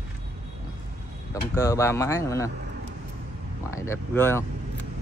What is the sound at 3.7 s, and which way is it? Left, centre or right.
Speech, centre.